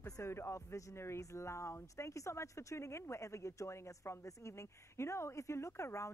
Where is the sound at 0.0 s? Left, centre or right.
Left.